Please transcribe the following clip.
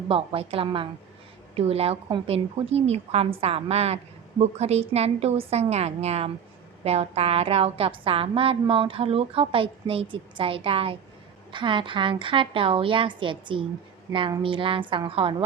บอกไว้กระมัง ดูแล้วคงเป็นผู้ที่มีความสามารถ บุคลิกนั้นดูสง่างาม แววตาราวกับสามารถมองทะลุเข้าไปในจิตใจได้ ท่าทางคาดเดายากเสียจริง นางมีลางสังหรณ์